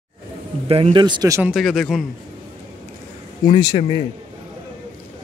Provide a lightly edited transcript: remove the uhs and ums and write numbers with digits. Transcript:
Bandel station থেকে দেখুন 19শে মে।